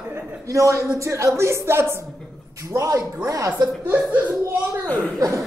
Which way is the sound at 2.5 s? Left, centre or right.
Right.